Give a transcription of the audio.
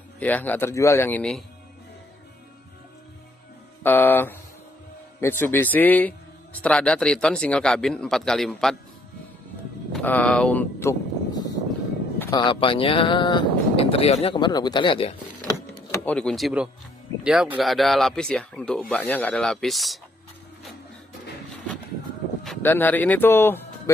Ya, nggak terjual yang ini. Mitsubishi Strada Triton single cabin 4x4. Untuk apanya, interiornya kemarin udah kita lihat ya. Oh, dikunci bro. Dia nggak ada lapis ya, untuk baknya nggak ada lapis. Dan hari ini tuh.